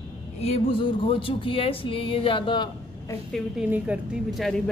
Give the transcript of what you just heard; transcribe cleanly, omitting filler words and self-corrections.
ये बुज़ुर्ग हो चुकी है इसलिए ये ज़्यादा एक्टिविटी नहीं करती बेचारी।